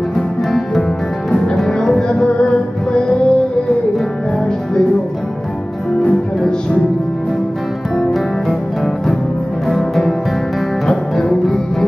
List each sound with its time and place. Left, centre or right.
1.6 s music: centre
9.7 s music: centre
10.9 s music: centre